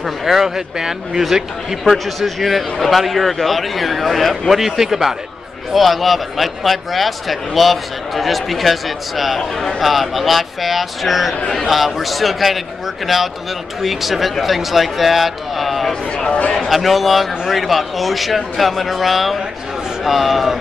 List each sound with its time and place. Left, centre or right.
0.0 s speech: centre
0.6 s speech: centre
2.0 s a man's voice: centre
4.6 s a man's voice: centre
15.9 s speech: left
16.6 s a man's voice: centre